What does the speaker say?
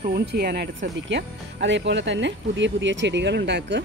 Prune ചെയ്യാനായിട്ട് ശ്രദ്ധിക്കുക. അതേപോലെ തന്നെ പുതിയ പുതിയ ചെടികൾ ഉണ്ടാക്കുക.